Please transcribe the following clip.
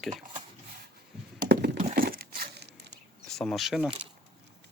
Сама шина.